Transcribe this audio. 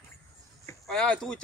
Payah tu.